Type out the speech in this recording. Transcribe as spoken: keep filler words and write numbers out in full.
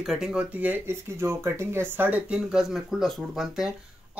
Cutting होती है। इसकी जो कटिंग है साढ़े तीन गज में खुला सूट बनते हैं।